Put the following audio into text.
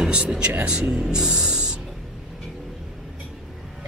This is the chassis.